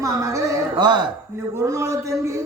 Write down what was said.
மகளே, நீ ஒரு நாள் தங்கி.